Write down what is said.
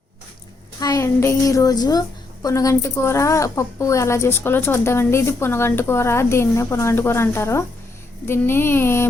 Hi అండి, ఈరోజు పునగంటి కూర పప్పు ఎలా చేసుకోవాలో చూద్దామండి. ఇది పునగంటి కూర, దీన్నే పునగంటి కూర అంటారు. దీన్ని